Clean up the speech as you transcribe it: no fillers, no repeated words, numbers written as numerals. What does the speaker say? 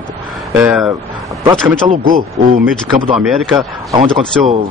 Praticamente alugou o meio de campo do América, onde aconteceu